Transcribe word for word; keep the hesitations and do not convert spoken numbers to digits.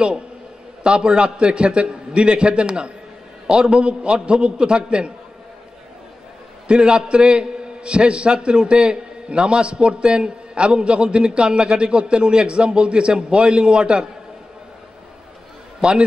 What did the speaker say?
তারপর রাত্রে খেতেন, দিনে খেতেন না, অর্ধভুক্ত থাকতেন। তিনি রাত্রে শেষ রাত্রে উঠে নামাজ পড়তেন এবং যখন তিনি কান্নাকাটি করতেন, উনি এক্সাম্পল দিয়েছেন বয়লিং ওয়াটার, পানি।